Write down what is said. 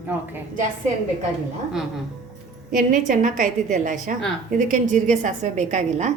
ಜಾಸ್ತಿ ಏನು ಬೇಕಾಗಿಲ್ಲ. ಹ್ಮ್ ಹ್ಮ್ ಎಣ್ಣೆ ಚೆನ್ನಾಗಿ ಕಾಯ್ದಿದ್ದೆಲ್ಲ ಆಶಾ, ಇದಕ್ಕೇನು ಜೀರಿಗೆ ಸಾಸಿವೆ ಬೇಕಾಗಿಲ್ಲ.